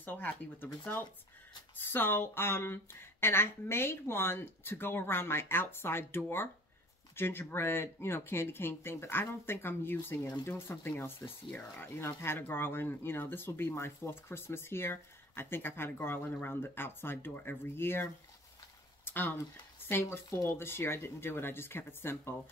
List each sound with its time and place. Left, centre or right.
0.0 s speech: left